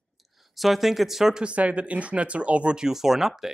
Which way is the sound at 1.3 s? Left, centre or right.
Right.